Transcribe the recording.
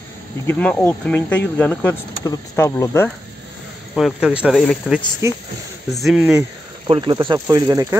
26 mingta yurgani ko'rsatib turibdi tabloda. Moya ko'targichlari электрический, зимний полик lar tashlab qo'yilgan ekan.